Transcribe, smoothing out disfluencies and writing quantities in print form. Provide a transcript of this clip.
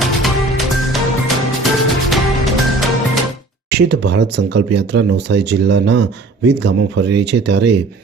વિકસિત ભારત સંકલ્પ યાત્રા નવસારી જિલ્લાના વિવિધ ગામોમાં ફરી રહી છે, ત્યારે.